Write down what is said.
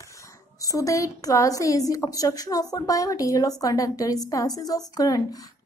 So the 12 says the obstruction offered by a material of conductor is passage of current.